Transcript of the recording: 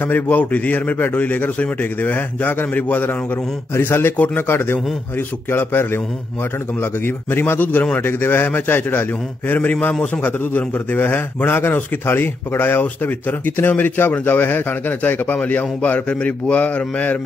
मेरी बुआ उठी थी और मेरे पैर डोली लेकर रसोई में टेक देवे है। जाकर मेरी बुआ आराम करूँ हूँ। हरी साले कोट न काट दे हूँ, हरी सुक्के वाला पैर ले हूँ, मुआ ठंड कम लग गई। मेरी माँ दूध गर्म होना टेक देवे है, मैं चाय चढ़ा लिया हूँ। फिर मेरी माँ मौसम खातर दूध गर्म कर देवे है, बना कर उसकी थाली पकड़ाया उसके भीतर। इतने में मेरी चाय बन जावे है, छान कर चाय कपा में लिया हूँ बाहर। फिर मेरी बुआ और मैं और।